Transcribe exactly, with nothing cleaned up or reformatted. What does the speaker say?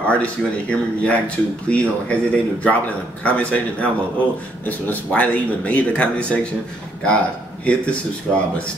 Artists you want to hear me react to, please don't hesitate to drop it in the comment section down below. This is why they even made the comment section. Guys, hit the subscribe button.